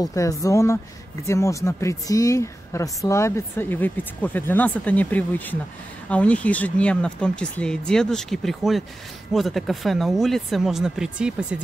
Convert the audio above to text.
Желтая зона, где можно прийти, расслабиться и выпить кофе. Для нас это непривычно. А у них ежедневно, в том числе и дедушки, приходят. Вот это кафе на улице, можно прийти, посидеть.